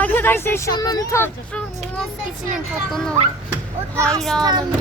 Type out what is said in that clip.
Arkadaşlar şunun tatlı maskesinin tatlına hayranım.